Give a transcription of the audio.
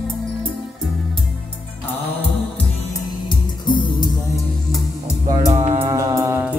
Một đôi loa.